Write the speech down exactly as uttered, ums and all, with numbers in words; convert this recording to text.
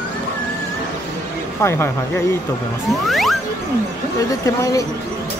はいはいはい。いや、いいと思います。それで手前に。